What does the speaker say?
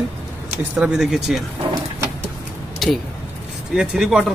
इस तरह भी देखिए चेन। ठीक है। ये 3/4।